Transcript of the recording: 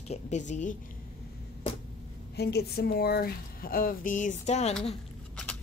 Get busy and get some more of these done.